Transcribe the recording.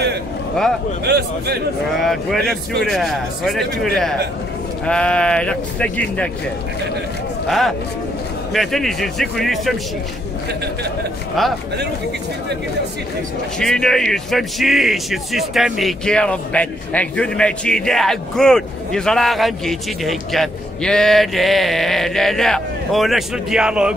Ha? Twalam tura, twalam tura. Ilaq s tagi-nni kan. Ha? Mais atan izenz-iken Yusef Amcic. Ha? Ččina Yusef Amcic, système i k-iṛebban. Agdud mačči d aɛeggun, yeẓra amek i tt-id-heggan. Ya la, la, la, ulac le dialogue.